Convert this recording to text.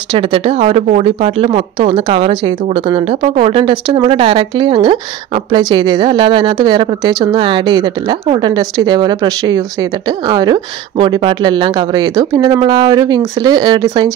എടുത്തിട്ട് ആ ഒരു ബോഡി പാർട്ടിൽ മൊത്തം ഒന്ന് കവർ ചെയ്ത് കൊടുക്കുന്നുണ്ട്. അപ്പോൾ ഗോൾഡൻ ഡസ്റ്റ് നമ്മൾ ഡയറക്റ്റ്ലി അങ്ങ് അപ്ലൈ ചെയ്തത്, അല്ലാതെ അതിനകത്ത് വേറെ പ്രത്യേകിച്ചൊന്നും ആഡ് ചെയ്തിട്ടില്ല. ഗോൾഡൻ ഡസ്റ്റ് ഇതേപോലെ ബ്രഷ് യൂസ് ചെയ്തിട്ട് ആ ഒരു ബോഡി പാർട്ടിലെല്ലാം കവർ ചെയ്തു. പിന്നെ നമ്മൾ ആ ഒരു വിങ്സിൽ ഡിസൈൻ